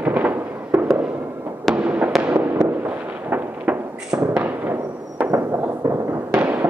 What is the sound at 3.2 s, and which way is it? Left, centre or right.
Firecracker, right.